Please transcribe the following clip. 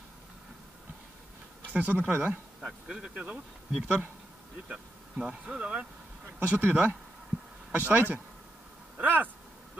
Станционный край, да? Так, скажи, как тебя зовут? Виктор. Виктор. Да. Все, давай. На счет три, да? А считайте? Раз!